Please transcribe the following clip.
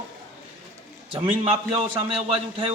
જમીન માફિયાઓ સામે અવાજ ઉઠાવ્યો.